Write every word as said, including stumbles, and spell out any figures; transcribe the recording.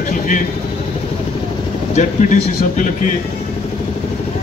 అధ్యక్షులకి, ZPTC సభ్యులకి.